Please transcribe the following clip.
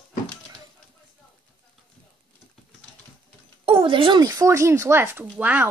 Oh, there's only 4 teams left. Wow.